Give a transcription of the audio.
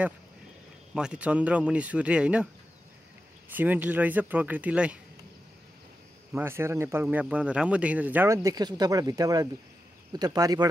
माथि चन्द्र मुनि सूर्य होइन, सिमेन्टले रहेछ। प्रकृतिलाई मासेर नेपालको म्याप बनाउँदा राम्रो देखिँदो रहेछ। जहाँबाट देखियोस्, उताबाट भित्ताबाट उता पारिबाट।